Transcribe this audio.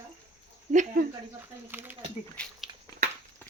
कढीपत्ता घेतलेला.